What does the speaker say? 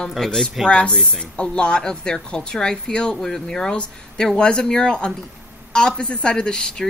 They paint everything. Express a lot of their culture, I feel, with the murals. There was a mural on the opposite side of the street.